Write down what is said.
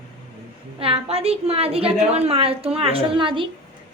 আপাদিক মা দিক আর তোমার মা, তোমার আসল মা দিক।